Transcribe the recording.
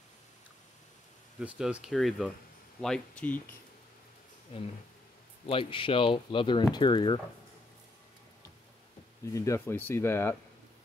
This does carry the light teak and light shell leather interior. You can definitely see that.